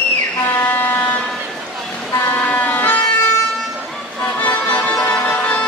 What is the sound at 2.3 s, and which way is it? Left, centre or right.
Vehicle, left.